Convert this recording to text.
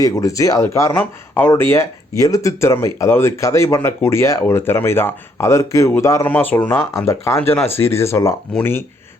கொடுச்சு. அது காரணம் அவருடைய எழுத்து திறமை, அதாவது கதை பண்ணக்கூடிய ஒரு திறமை தான். அதற்கு உதாரணமாக சொல்லணும்னா அந்த காஞ்சனா சீரீஸை சொல்லலாம். முனி,